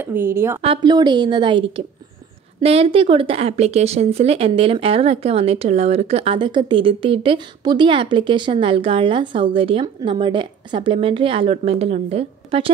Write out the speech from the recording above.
Video upload ചെയ്യുന്നതായിരിക്കും. നേരത്തെ കൊടുത്ത ആപ്ലിക്കേഷൻസിൽ എന്തെങ്കിലും എററൊക്കെ വന്നിട്ടുള്ളവർക്ക് അതൊക്കെ തിരുത്തിയിട്ട് പുതിയ ആപ്ലിക്കേഷൻ നൽകാനുള്ള സൗകര്യം നമ്മുടെ സപ്ലിമെന്ററി അലോട്ട്മെൻറ്റിലുണ്ട്. പക്ഷേ